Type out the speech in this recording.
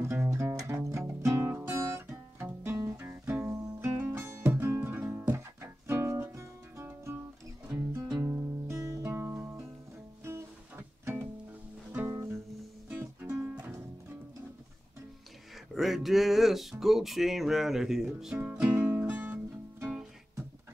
Red dress, gold chain round her hips.